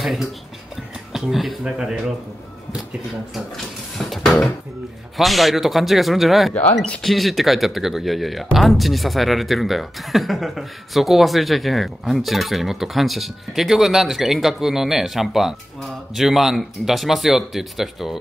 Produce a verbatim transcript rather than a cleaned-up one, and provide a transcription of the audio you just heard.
はい。金欠だからやろうと決断したんですけど。ファンがいると勘違いするんじゃない。アンチ禁止って書いてあったけど、いやいやいや、アンチに支えられてるんだよ。そこを忘れちゃいけないよ。アンチの人にもっと感謝し。結局何ですか、遠隔のね、シャンパンじゅうまん出しますよって言ってた人。